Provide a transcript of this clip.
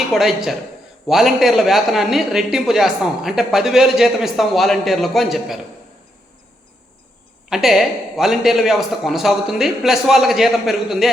కూడా ఇచ్చారు. వాలంటీర్ల వేతనాన్ని రెట్టింపు చేస్తాం, అంటే 10,000 జీతం ఇస్తాం వాలంటీర్లకు అని చెప్పారు. అంటే వాలంటీర్ల వ్యవస్థ కొనసాగుతుంది, ప్లస్ వాళ్ళకి జీతం పెరుగుతుంది.